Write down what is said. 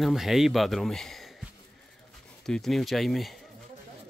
हम है ही बादलों में, तो इतनी ऊंचाई में।